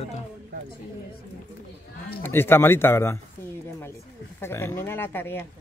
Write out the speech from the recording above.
Y está malita, ¿verdad? Sí, bien malita. Hasta que termine la tarea.